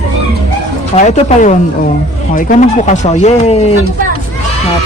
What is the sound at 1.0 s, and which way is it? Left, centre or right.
A man's voice, centre.